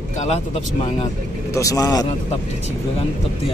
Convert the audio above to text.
Kalah tetap semangat. Tetap semangat. Karena tetap di jiwa kan, tetap di.